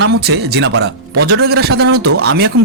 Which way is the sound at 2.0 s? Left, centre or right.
Right.